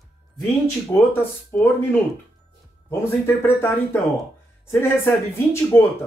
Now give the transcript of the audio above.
20 gotas por minuto. Vamos interpretar então, ó. Se ele recebe 20 gotas